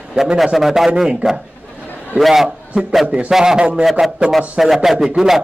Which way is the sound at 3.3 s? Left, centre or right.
Centre.